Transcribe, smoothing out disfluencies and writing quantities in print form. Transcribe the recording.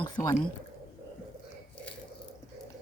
สวน